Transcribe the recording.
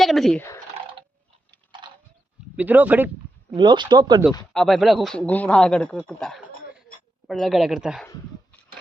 કે નથી મિત્રો? ઘડીક બ્લોગ સ્ટોપ કરી દઉં. આ ભાઈ પેલા ગુફા આગળ કરતા, પણ લગાડ્યા કરતા.